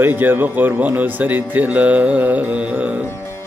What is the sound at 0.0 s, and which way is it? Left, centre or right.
Speech, right.